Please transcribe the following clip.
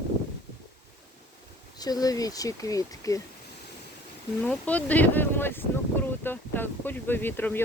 Чоловічі квітки. Ну, подивимось, ну круто. Так, хоч би вітром.